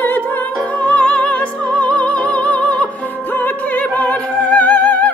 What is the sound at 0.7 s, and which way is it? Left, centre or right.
Music, left.